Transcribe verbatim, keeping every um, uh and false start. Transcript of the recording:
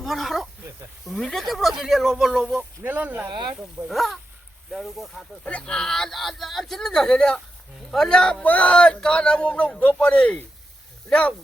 મારો હારો વિલે ચપડો છે લે લોબો લોબો. મેલો ને લાગે તો ભાઈ. હા? દારૂ ખાતો. અલે આ આ આ કેટલે જશે લ્યા? અલ્યા બસ કાન આમ હમણાં ઊંધો પડે લ્યા.